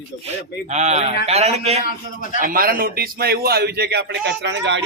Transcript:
હા, કારણ કે અમારા નોટિસમાં એવું આવ્યું છે કે આપણે કચરાની ગાડી.